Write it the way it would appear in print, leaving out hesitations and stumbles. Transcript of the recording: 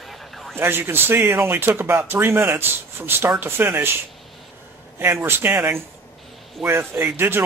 As you can see, it only took about 3 minutes from start to finish, and we're scanning with a digital